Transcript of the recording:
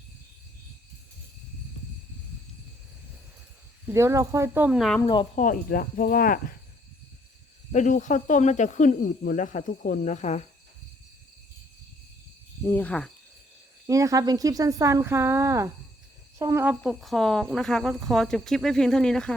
เดี๋ยวเราค่อยต้มน้ำรอพ่ออีกละเพราะว่า ไปดูข้าวต้มน่าจะขึ้นอืดหมดแล้วค่ะ ทุกคนนะคะ นี่ค่ะ นี่นะคะ เป็นคลิปสั้นๆค่ะ ช่องแม่ออฟกกอกนะคะ ก็ขอจบคลิปไว้เพียงเท่านี้นะคะ